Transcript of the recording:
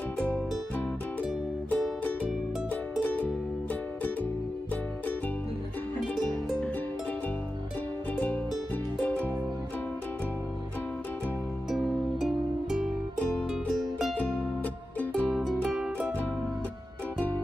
(no speech)